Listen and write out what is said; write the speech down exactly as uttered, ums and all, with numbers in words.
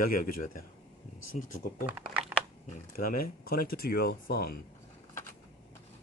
귀하게 여겨줘야 돼요. 음, 선도 두껍고. 음, 그 다음에 connect to your phone.